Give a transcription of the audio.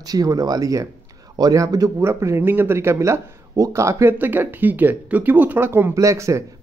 अच्छी होने वाली है। और यहाँ पे जो पूरा प्रेजेंटिंग का तरीका मिला वो काफ़ी हद तक यार ठीक है, क्योंकि वो थोड़ा कॉम्प्लेक्स है।